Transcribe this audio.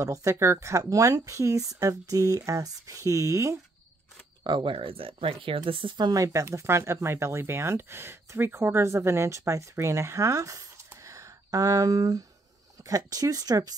Little thicker. Cut one piece of DSP. Oh, where is it? Right here. This is from the front of my Belliband. 3/4 of an inch by 3.5. Cut two strips